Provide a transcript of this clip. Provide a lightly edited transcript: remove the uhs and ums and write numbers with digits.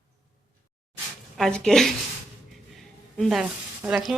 আজকে দাঁড়া রাখি।